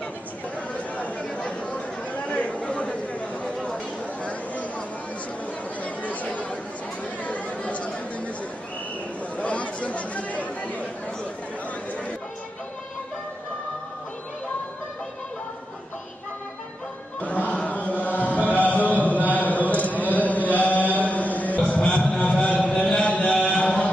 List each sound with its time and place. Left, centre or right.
0.7 s chatter: left
3.6 s chatter: left
4.3 s a sound: left
5.8 s chatter: left
9.4 s chatter: left
17.2 s chant: left
21.0 s a sound: left
23.0 s mantra: left
23.4 s a sound: left